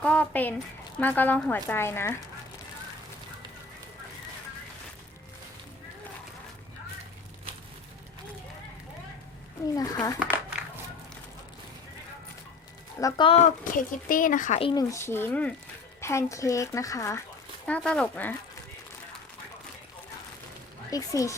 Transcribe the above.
ก็เป็นมาการองหัวใจนะ นี่นะคะ แล้วก็เค้กคิตตี้นะคะ อีกหนึ่งชิ้น แพนเค้กนะคะ น่าตลกนะ อีก4